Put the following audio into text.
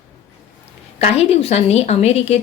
काही दिवसांनी अमेरिकेत.